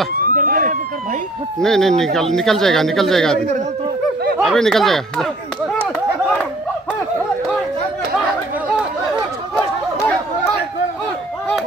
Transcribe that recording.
नहीं नहीं, निकल जाएगा, निकल जाएगा, अभी अभी निकल जाएगा।